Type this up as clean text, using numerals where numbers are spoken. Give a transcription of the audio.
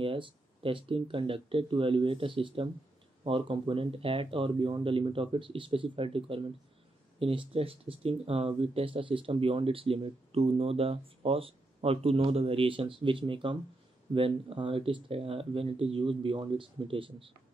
As testing conducted to evaluate a system or component at or beyond the limit of its specified requirements. In stress testing, we test a system beyond its limit to know the flaws or to know the variations which may come when it is used beyond its limitations.